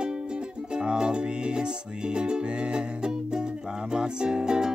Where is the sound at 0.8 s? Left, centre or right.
Centre.